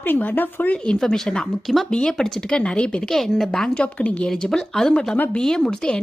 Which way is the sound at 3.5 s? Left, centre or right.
Centre.